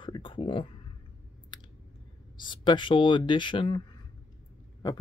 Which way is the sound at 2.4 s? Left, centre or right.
Centre.